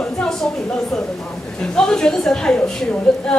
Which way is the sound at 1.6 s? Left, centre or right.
Centre.